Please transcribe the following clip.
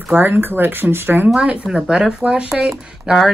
Garden Collection string lights in the butterfly shape. Y'all.